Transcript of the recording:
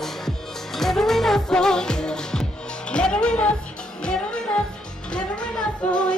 Never enough for you. Never enough, never enough, never enough for you.